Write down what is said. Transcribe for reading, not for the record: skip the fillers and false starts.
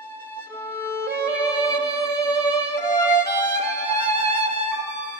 (no speech)